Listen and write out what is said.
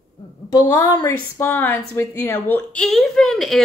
Balaam responds with, you know, well, even